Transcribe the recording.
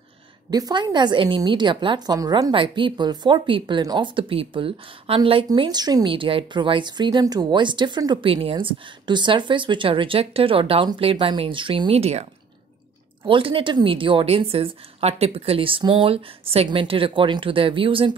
Defined as any media platform run by people, for people and of the people, unlike mainstream media, it provides freedom to voice different opinions to surface which are rejected or downplayed by mainstream media. Alternative media audiences are typically small, segmented according to their views and